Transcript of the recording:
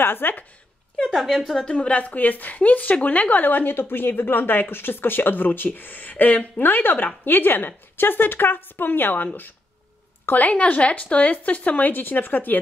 Obrazek. Ja tam wiem, co na tym obrazku jest. Nic szczególnego, ale ładnie to później wygląda, jak już wszystko się odwróci. No i dobra, jedziemy. Ciasteczka wspomniałam już. Kolejna rzecz to jest coś, co moje dzieci na przykład jedzą.